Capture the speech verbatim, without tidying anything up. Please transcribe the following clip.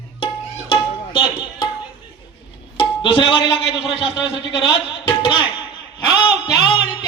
तर दुसऱ्या वारीला काही दुसऱ्या शास्त्राची गरज नाही. ह्याव त्याव आणि.